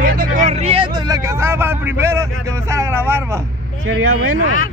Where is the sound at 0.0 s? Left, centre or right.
Right; by 3.2 s centre.